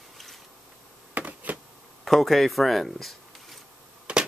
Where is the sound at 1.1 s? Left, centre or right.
Right.